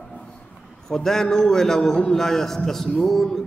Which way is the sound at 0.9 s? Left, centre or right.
Centre.